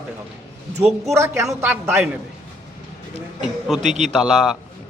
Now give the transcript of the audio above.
হবে। যোগ্যরা কেন তার দায় নেবে? প্রতীকী তালা।